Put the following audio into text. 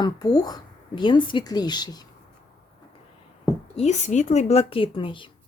Пух, він світліший. І світлий блакитний.